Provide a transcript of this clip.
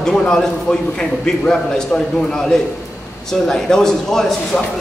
Doing all this before he became a big rapper, like started doing all that. So like that was his hardest. So I feel